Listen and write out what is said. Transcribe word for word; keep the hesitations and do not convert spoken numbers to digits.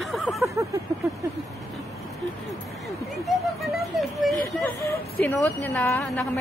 Sinuot niya na, na.